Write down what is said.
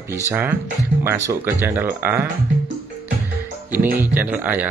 Bisa masuk ke channel A. Ini channel A ya.